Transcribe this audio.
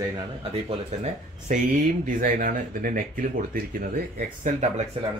ഡിസൈനാണ്. അതേപോലെ തന്നെ സെയിം ഡിസൈനാണ് ഇതിന്റെ നെക്കിലും കൊടുത്തിരിക്കുന്നത്. XL XXL ആണ്.